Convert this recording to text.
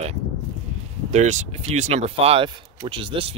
There's fuse number 5, which is this